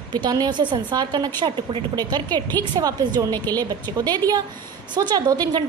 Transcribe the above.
पिता ने उसे संसार का नक्शा टुकड़े टुकड़े करके ठीक से वापस जोड़ने के लिए बच्चे को दे दिया। सोचा 2-3 घंटे।